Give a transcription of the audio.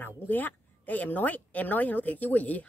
Nào cũng ghé. Cái em nói thiệt với quý vị.